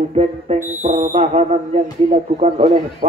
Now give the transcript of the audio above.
Benteng pertahanan yang dilakukan oleh.